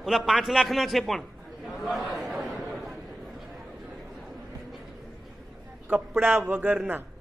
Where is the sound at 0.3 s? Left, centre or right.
Centre.